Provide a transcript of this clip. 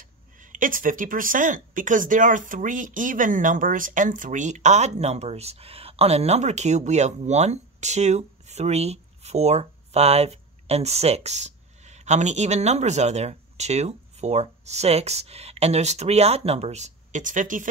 It's 50% because there are 3 even numbers and 3 odd numbers. On a number cube, we have 1, 2, 3, 4, 5, and 6. How many even numbers are there? 2, 4, 6, and there's 3 odd numbers. It's 50-50.